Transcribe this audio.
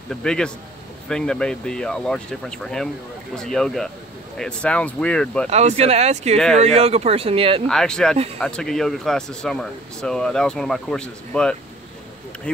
The biggest thing that made the large difference for him was yoga. It sounds weird, but I was going to ask you if you were a yoga person yet. I took a yoga class this summer, so that was one of my courses. But he